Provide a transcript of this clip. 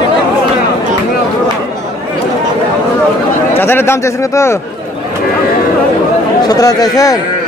চাচার দাম চাইছেন কত? 17 চাইছেন।